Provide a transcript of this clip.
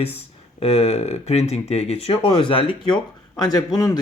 Printing diye geçiyor. O özellik yok. Ancak bunun